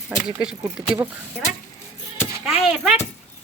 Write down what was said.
आजी कशी कुठे ती बघ. काय आहे बघ.